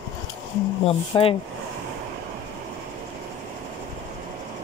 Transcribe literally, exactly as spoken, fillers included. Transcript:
Vampire.